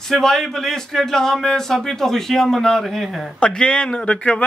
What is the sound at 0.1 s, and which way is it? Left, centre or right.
Speech, centre.